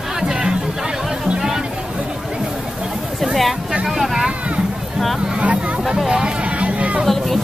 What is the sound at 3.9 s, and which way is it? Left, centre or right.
Speech, centre.